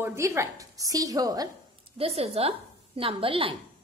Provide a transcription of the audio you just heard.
The right. See here, this is a number line.